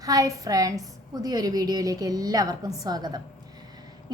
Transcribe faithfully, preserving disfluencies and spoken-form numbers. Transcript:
Hi friends, പുതിയൊരു വീഡിയോയിലേക്ക് എല്ലാവർക്കും സ്വാഗതം.